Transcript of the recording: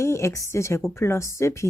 Ax 제곱 플러스 b.